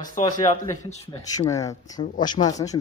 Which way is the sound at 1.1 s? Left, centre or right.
Centre.